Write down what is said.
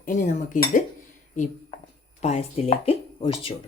ഇനി നമുക്കിത് ഈ പായസത്തിലേക്ക് ഒഴിച്ചു കൊടുക്കാം.